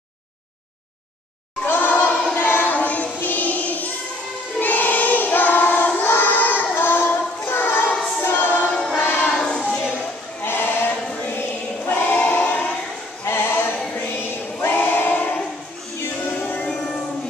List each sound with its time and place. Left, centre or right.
1.7 s a sound: left
2.3 s choir: left
2.7 s choir: left
3.2 s music: left
4.6 s choir: left
5.9 s child singing: left
8.2 s choir: left
9.4 s child singing: centre
10.4 s sheep: left
11.9 s choir: left
13.2 s sheep: left
14.6 s choir: left
16.3 s music: left
16.6 s music: centre